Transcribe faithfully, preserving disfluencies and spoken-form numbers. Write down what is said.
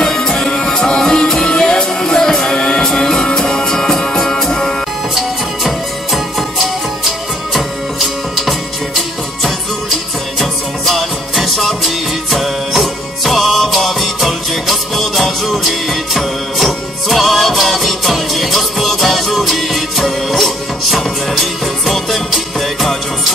Idzie Witold przez ulicę, niosą za nim dwie szablice. Sława Witoldzie, gospodarzu Litwy. Sława Witoldzie, gospodarzu Litwy. Szable lite, złotem bite, gadzią.